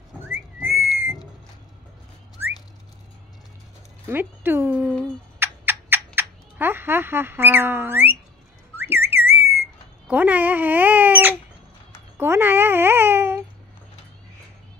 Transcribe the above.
मिट्टू, हा हा हा हा। कौन आया है? कौन आया है?